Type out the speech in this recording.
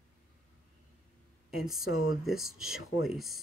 And so this choice